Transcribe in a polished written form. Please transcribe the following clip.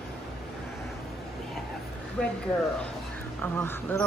We have Red Girl. Oh, little.